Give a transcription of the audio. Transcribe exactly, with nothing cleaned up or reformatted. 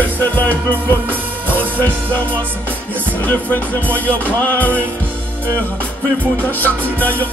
It's the life you got. Now Saint Thomas, you see the friends them where you're parring. Yeah, we put a shot in your.